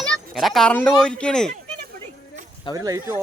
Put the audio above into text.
എടാ, കറണ്ട് പോയിരിക്കാണ്. അവര് ലൈറ്റ്.